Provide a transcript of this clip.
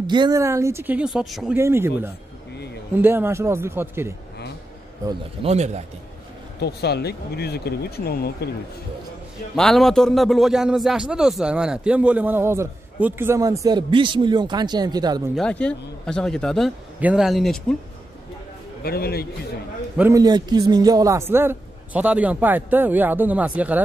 Генеральный chi keyin sotish huquqiga ham ega bo'ladi. Unda ham mana shu rozilik xati kerak. Bo'ldi aka, nomerni ayting. 90lik 143 00 43. Ma'lumot o'rnida bilib olganimiz yaxshida, do'stlar. Mana, тем более mana hozir o'tkazaman desanglar 5 million qancha ham ketadi bunga, aka? Mana shunaqa ketadi. Генеральный nechi pul? 1 million 200 ming. 1 million 200 mingga olasizlar. Sotadigan paytda u yoqda nimasiga qarab.